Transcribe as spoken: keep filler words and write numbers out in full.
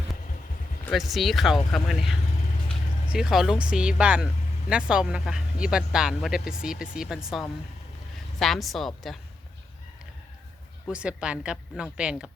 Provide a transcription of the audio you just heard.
ไปสีเขาค่ะมื้อนี้ สีเขาลงสีบ้านน้าซอมนะคะอยู่บ้านตาลบ่ได้ไปสีไปสีบ้านซอม สามสอบจ้ะ ปูเสปานกับน้องแป้งกับ